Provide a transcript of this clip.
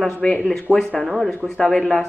les cuesta, ¿no? Les cuesta verlas.